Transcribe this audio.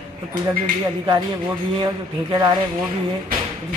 तो PWD अधिकारी है वो भी हैं और जो ठेकेदार है वो भी है।